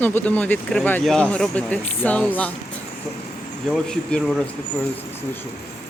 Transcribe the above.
Ну, будемо відкривати, будемо робити салат. Я вообще первый раз такое слышу.